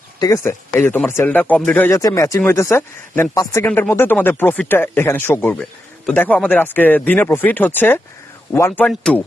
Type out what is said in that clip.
ঠিক আছে? এই যে তোমার সেলটা কমপ্লিট হয়ে যাচ্ছে, ম্যাচিং হইতেছে। দেন 5 সেকেন্ডের মধ্যে তোমাদের প্রফিটটা এখানে শো করবে। তো দেখো, আমাদের আজকে দিনের প্রফিট হচ্ছে 1.2।